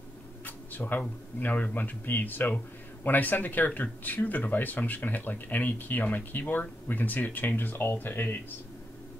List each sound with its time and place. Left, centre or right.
0.5 s speech: left